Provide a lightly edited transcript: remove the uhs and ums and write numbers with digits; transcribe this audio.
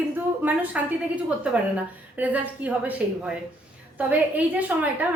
কিন্তু মানুষ শান্তিতে কিছু করতে পারে না, রেজাল্ট কি হবে সেই ভয়ে। তবে এই যে সময়টা।